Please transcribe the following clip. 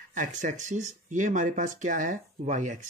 X axis, ये हमारे पास क्या है, वाई एक्सिस।